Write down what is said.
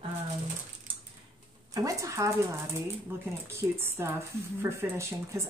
I went to Hobby Lobby looking at cute stuff for finishing because